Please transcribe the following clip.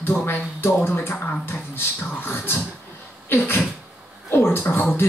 Door mijn dodelijke aantrekkingskracht. Ik, ooit een godin.